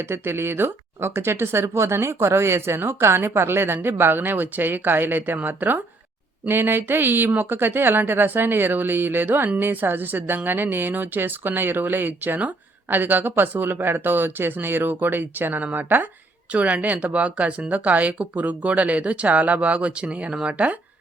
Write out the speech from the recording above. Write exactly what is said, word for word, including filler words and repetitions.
అయితే తెలియదు. ఒక చెట్టు సరిపోదని కొరవ వేసాను, కానీ పర్లేదండి, బాగానే వచ్చాయి కాయలైతే మాత్రం. నేనైతే ఈ మొక్కకైతే ఎలాంటి రసాయన ఎరువులు వేయలేదు, అన్నీ సహజ సిద్ధంగానే నేను చేసుకున్న ఎరువులే ఇచ్చాను. అది కాక పశువుల పేడతో చేసిన ఎరువు కూడా ఇచ్చాను అనమాట. చూడండి ఎంత బాగా కాసిందో, కాయకు పురుగు కూడా లేదు, చాలా బాగా వచ్చినాయి అనమాట.